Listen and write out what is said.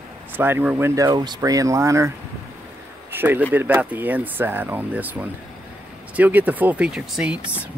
Sliding rear window, spray and liner. Show you a little bit about the inside on this one. Still get the full featured seats.